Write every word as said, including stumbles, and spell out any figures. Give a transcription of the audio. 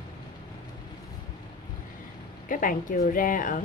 Các bạn chừa ra ở.